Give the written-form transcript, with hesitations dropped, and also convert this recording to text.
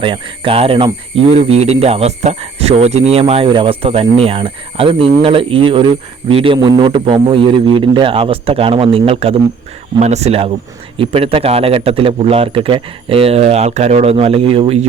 പറയാം. കാരണം ഈ ഒരു വീടിന്റെ അവസ്ഥ ശോചനീയമായ ഒരു അവസ്ഥ തന്നെയാണ്. അത് നിങ്ങൾ ഈ ഒരു വീഡിയോ മുന്നോട്ട് പോകുമ്പോൾ ഈ ഒരു വീടിന്റെ അവസ്ഥ കാണുമ്പോൾ നിങ്ങൾക്കത് മനസ്സിലാകും. ഇപ്പോഴത്തെ കാലഘട്ടത്തിലെ പിള്ളേർക്കൊക്കെ ആൾക്കാരോടൊന്നും അല്ലെങ്കിൽ ഈ